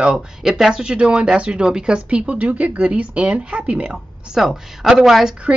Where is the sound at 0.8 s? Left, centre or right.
Right.